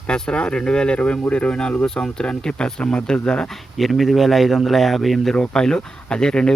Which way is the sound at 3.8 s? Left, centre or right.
Centre.